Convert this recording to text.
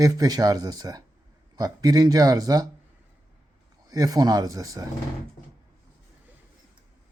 F5 arızası. Bak, birinci arıza F10 arızası.